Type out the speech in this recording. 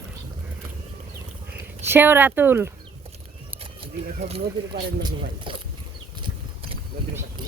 শেওড়াতুল। সব নদীর পাড়ের নাকি ভাই? নদীর পাড়ে।